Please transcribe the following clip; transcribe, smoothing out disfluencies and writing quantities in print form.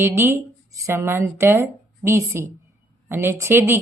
એડી સમાંતર બીસી અને છેદી.